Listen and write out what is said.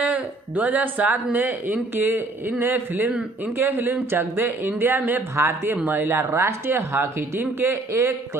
2007 में इनके फिल्म चक दे इंडिया में भारतीय महिला राष्ट्रीय हॉकी टीम के एक।